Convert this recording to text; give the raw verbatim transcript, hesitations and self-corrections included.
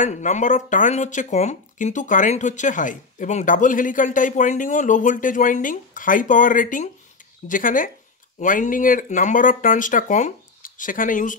Number of turn হচ্ছে কম কিন্তু current হচ্ছে হাই। এবং double helical type ওয়াইন্ডিংও low voltage winding, high power rating, যেখানে ওয়াইন্ডিংয়ের নাম্বার অফ টার্নসটা কম সেখানে ইউজ।